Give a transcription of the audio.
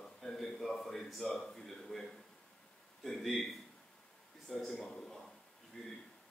Handling ta' affarijiet żgħar, fil u hekk. Tindif. Jista' jsir ma' kulħadd. Ġifieri.